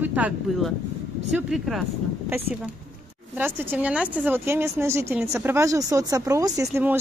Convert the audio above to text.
Так было. Все прекрасно. Спасибо. Здравствуйте, меня Настя зовут, я местная жительница. Провожу соцопрос, если можно.